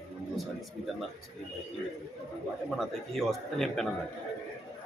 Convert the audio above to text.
2 दिवस आधीच मी त्यांना सगळी माहिती घेतली. माझ्या मनात आहे की हे हॉस्पिटल एम्पॅनल झालं.